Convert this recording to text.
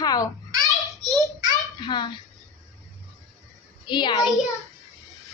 खाओ। हाँ, ये आई।